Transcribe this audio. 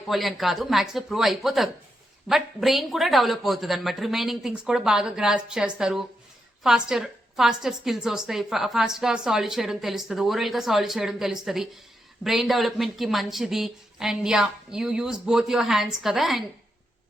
అయిపోవాలి అని కాదు, మ్యాథ్స్ లో ప్రో అయిపోతారు, బట్ బ్రెయిన్ కూడా డెవలప్ అవుతుంది అనమాట. రిమైనింగ్ థింగ్స్ కూడా బాగా గ్రాస్ప్ చేస్తారు, faster faster skills వస్తాయి, ఫాస్ట్ గా సాల్వ్ చేయడం తెలుస్తుంది, ఓరల్ గా సాల్వ్ చేయడం తెలుస్తుంది. బ్రెయిన్ డెవలప్మెంట్ కి మంచిది. And yeah, you use both your hands కదా, అండ్.